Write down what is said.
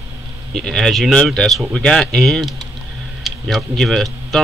As you know, that's what we got, and y'all can give it a